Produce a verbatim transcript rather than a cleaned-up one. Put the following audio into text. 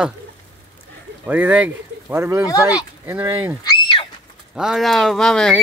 What do you think? Water balloon fight in the rain. Oh no, Mama.